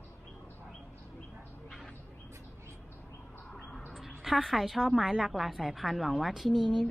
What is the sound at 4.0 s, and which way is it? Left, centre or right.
A woman's voice, centre.